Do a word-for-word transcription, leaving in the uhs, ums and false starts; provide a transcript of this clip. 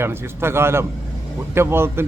ശിഷ്ടകാലം കുറ്റബോധത്തിന്റെ.